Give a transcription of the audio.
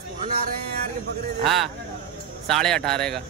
Phone आ रहे हैं यार के बकरे। हाँ 18.5 का।